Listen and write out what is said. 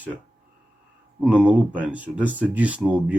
Ну, на малу пенсію. Десь це дійсно об'єктивно.